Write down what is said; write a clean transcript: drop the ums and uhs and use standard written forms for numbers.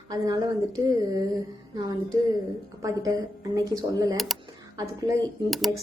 அதனால வந்துட்டு நான் வந்துட்டு அப்பா கிட்ட அன்னைக்கு சொல்லலை. அதுக்குள்ளே நெக்ஸ்ட்.